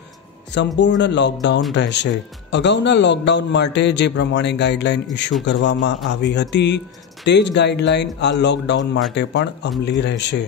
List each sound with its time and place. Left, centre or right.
0.7 s a man's voice: left